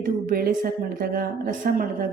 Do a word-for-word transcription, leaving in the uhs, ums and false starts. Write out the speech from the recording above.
ಇದು ಬೇಳೆ ಸಾರು ಮಾಡಿದಾಗ, ರಸ ಮಾಡಿದಾಗ.